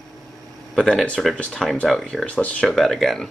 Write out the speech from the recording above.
But then it sort of just times out here. So let's show that again.